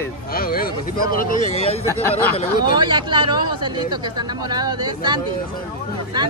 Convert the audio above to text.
Ah, bueno, pues sí, no, pero te digo, ella dice que es varón, le gusta. Oh, ya aclaró Joselito que está enamorado de Sandy. Sandy.